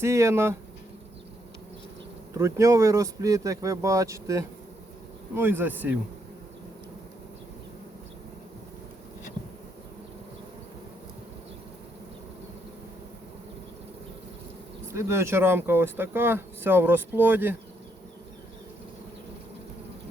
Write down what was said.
Сіяна. Трутньовий розпліт, як ви бачите. Ну і засів. Слідуюча рамка ось така, вся в розплоді.